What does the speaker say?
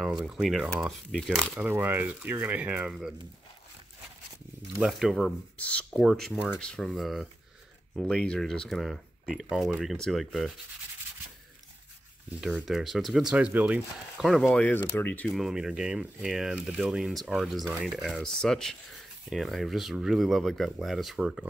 And clean it off, because otherwise you're gonna have the leftover scorch marks from the laser just gonna be all over. You can see like the dirt there. So it's a good sized building. Carnivale is a 32 millimeter game, and the buildings are designed as such. And I just really love like that lattice work.